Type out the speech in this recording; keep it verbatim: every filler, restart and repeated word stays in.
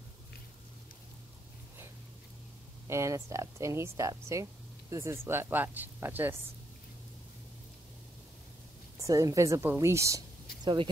And it stopped. And he stopped. See? This is, watch. Watch this. It's an invisible leash. That's what we